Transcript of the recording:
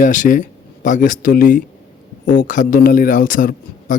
আসে পাকস্থলী ও খাদ্যনালীর আলসার।